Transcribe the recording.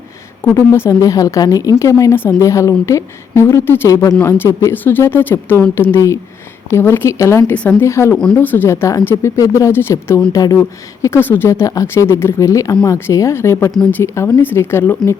కుటుంబ సందేహాలు కానీ ఇంకేమైనా సందేహాలు ఉంటే నివృత్తి చేయబడును అని చెప్పి సుజాత చెప్తూ ఉంటుంది. ఎవరికి ఎలాంటి సందేహాలు ఉండవు సుజాత అని చెప్పి పెద్దిరాజు చెప్తూ ఉంటాడు. ఇక సుజాత అక్షయ్ దగ్గరికి వెళ్ళి, అమ్మ అక్షయ, రేపటి నుంచి అవని శ్రీకర్లు నీ